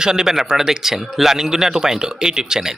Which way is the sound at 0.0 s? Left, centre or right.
Centre.